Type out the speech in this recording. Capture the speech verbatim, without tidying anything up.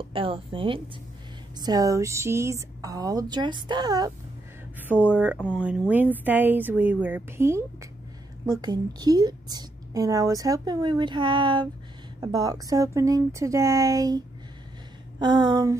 Elephant. So she's all dressed up for on Wednesdays we wear pink, looking cute. And I was hoping we would have a box opening today. Um,